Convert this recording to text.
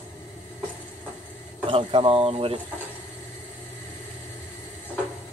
Oh, come on with it.